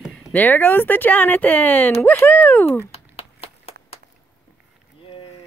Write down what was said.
There goes the Jonathan. Woohoo!